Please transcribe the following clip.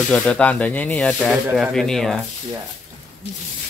Udah ada tandanya ini ya, DF DF ini ya. Mas. Ya.